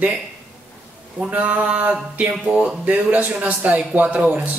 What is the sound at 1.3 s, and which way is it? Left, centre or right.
Speech, right.